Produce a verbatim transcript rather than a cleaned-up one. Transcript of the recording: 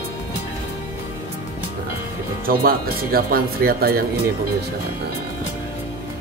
Nah, kita coba kesigapan Sriata yang ini pemirsa. Nah.